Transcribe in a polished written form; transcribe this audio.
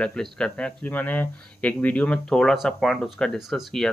Black list करते हैं। Actually मैंने एक वीडियो में थोड़ा सा पॉइंट उसका डिस्कस किया।